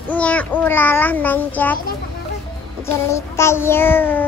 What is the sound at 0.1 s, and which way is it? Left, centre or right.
A child's voice, centre.